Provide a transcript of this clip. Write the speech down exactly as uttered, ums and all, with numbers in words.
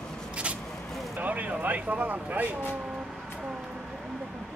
Bai.